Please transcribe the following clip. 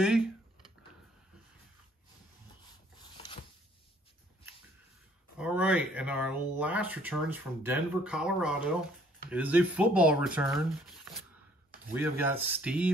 All right, and our last returns from Denver, Colorado. It is a football return. We have got Steve.